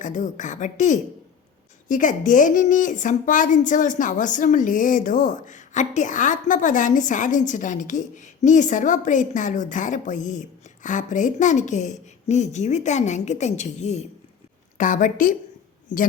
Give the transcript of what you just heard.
కాబట్టి ఇక దేనిని సంపాదించవలసిన అవసరం లేదో అట్టి ఆత్మపదాన్ని సాధించడానికి నీ సర్వ ప్రయత్నాలు ధారపోయి ఆ ప్రయత్నానికే నీ జీవితాన్ని అంకితం చెయ్యి. కాబట్టి.